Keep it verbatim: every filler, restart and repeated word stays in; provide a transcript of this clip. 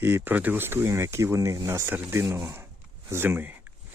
І продегустуємо, які вони на середину зими.